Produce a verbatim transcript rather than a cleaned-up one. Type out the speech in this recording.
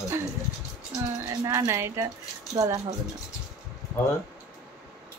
না না, এটা গলা হবে না। হবে।